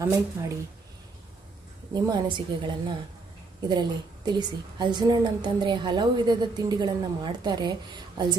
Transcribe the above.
Comment ಮಾಡಿ, ನಿಮ್ಮ ಅನಿಸಿಕೆಗಳನ್ನು ಇದರಲ್ಲಿ ತಿಳಿಸಿ. ಹಲಸಿನ ಹಣ್ಣು ಅಂತಂದರೆ ಹಲವು ವಿಧದ ತಿಂಡಿಗಳನ್ನು ಮಾಡ್ತಾರೆ. ಹಲಸಿನ.